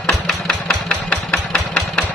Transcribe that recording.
(no speech)